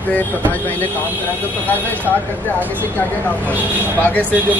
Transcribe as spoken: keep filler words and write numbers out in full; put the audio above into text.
पे प्रकाश भाई ने काम करा। तो प्रकाश भाई स्टार्ट करते हैं, आगे से क्या क्या काम हुआ है? अब आगे से जो।